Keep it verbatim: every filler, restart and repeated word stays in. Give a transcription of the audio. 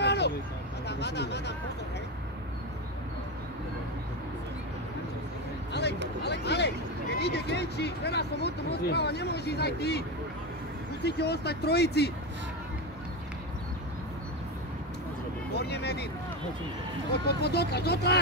Adam, Adam, Adam, pozor, hej. Ale, ale, ale, keď ide Genči, teraz som o tom rozprával, nemôžeš ísť aj ty. Musíte ostať trojici. Výborne, Medin. Poď, poď, poď, dotlač, dotlač!